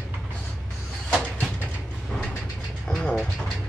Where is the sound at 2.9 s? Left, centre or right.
Centre.